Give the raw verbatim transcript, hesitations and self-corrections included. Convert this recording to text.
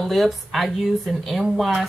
Lips, I use an N Y.